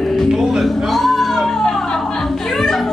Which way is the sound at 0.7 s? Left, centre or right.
Centre.